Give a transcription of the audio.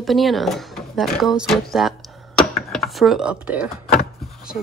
Banana that goes with that fruit up there. So.